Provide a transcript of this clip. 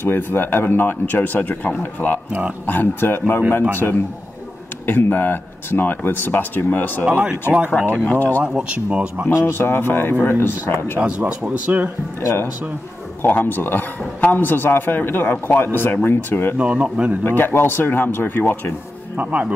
With Evan Knight and Joe Sedgwick. Can't wait for that. No. And Momentum in there tonight with Sebastian Mercer. I like Mo, you know, I like watching Mo's matches. Mo's our favourite, as the crowd chant. That's what they say. Yeah. What they say. Poor Hamza, though. Hamza's our favourite. He doesn't have quite the same ring to it. No, not many. No. But get well soon, Hamza, if you're watching. That might be.